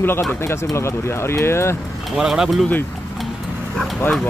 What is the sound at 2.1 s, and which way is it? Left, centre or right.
Speech, centre.